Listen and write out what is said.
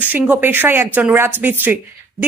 সিংহ পেশায় একজন রাজমিস্ত্রি।